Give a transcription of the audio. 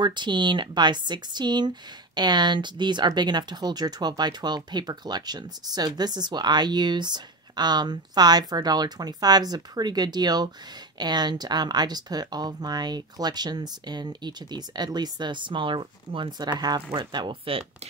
14 by 16, and these are big enough to hold your 12 by 12 paper collections. So this is what I use. 5 for $1.25 is a pretty good deal. And I just put all of my collections in each of these, at least the smaller ones that I have where that will fit.